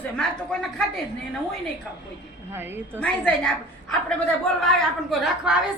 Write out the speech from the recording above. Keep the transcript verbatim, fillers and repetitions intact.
મારે તો કોઈને ખાટે જ નહીં અને હુંય નહીં ખાઉં કોઈ દી. હા, એ તો માઈ જાય ને આપ- આપણે બધા બોલવા આવે, આપણને કોઈ રાખવા આવે.